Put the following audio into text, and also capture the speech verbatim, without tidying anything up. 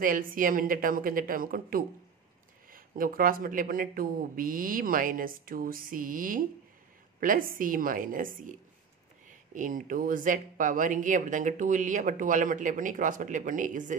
LCM இந்த டேர்முக்கு இந்த டேர்முக்கும் two இங்கே கிராஸ் மல்டிப்ளை பண்ணி two b minus two c plus c minus a into z power இங்கேயும் அப்படி தான். இங்கே டூ இல்லையா? அப்போ டூவால் மல்டிப்ளை பண்ணி கிராஸ் மல்டிப்ளை பண்ணி.